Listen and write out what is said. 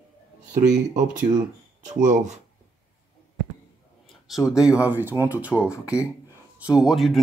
3 up to 12. So there you have it, 1 to 12. Okay, so what do you do?